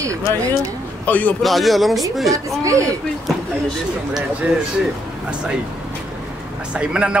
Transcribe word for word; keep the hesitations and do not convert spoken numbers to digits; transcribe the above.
Right here. Oh, you gonna put Nah, yeah, let him spit. Spit. Like, this some of that jazz shit. I say, I say, man, I know.